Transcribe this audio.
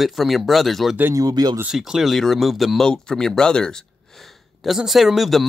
It from your brothers, or then you will be able to see clearly to remove the mote from your brothers. Doesn't say remove the